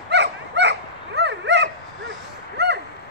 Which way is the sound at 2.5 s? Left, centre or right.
Right.